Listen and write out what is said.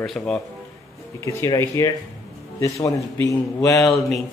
First of all, you can see right here, this one is being well maintained.